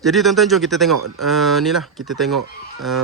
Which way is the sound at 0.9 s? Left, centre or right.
Right.